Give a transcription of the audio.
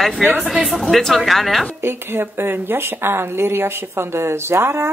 5 uur. Dit is wat ik aan heb. Ik heb een jasje aan, leren jasje van de Zara.